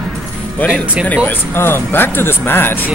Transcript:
But anyways, back to this match.